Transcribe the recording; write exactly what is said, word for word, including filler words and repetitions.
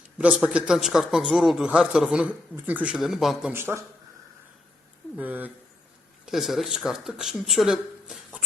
Biraz paketten çıkartmak zor oldu. Her tarafını, bütün köşelerini bantlamışlar. Ee, keserek çıkarttık. Şimdi şöyle.